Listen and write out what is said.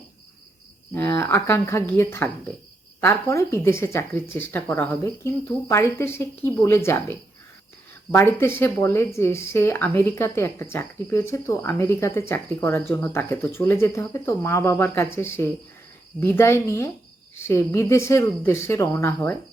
আকাঙ্ক্ষা গিয়ে থাকবে, তারপরে বিদেশে চাকরির চেষ্টা করা হবে। কিন্তু বাড়িতে সে কি বলে যাবে? বাড়িতে সে বলে যে সে আমেরিকাতে একটা চাকরি পেয়েছে, তো আমেরিকাতে চাকরি করার জন্য তাকে তো চলে যেতে হবে। তো মা বাবার কাছে সে বিদায় নিয়ে সে বিদেশের উদ্দেশ্যে রওনা হয়।